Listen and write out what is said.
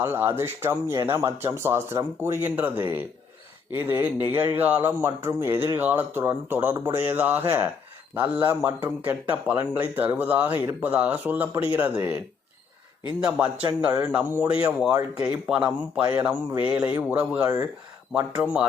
அதிர்ஷ்டம் என மச்சம் சாஸ்திரம் கூறுகின்றது. இது நிகழ்காலம் மற்றும் எதிர்காலத்துடன் தொடர்புடையதாக நல்ல மற்றும் கெட்ட பலன்களை தருவதாக இருப்பதாக சொல்லப்படுகிறது. இந்த மச்சங்கள் நம்முடைய வாழ்க்கை, பணம், பயணம், வேலை, உறவுகள் மற்றும்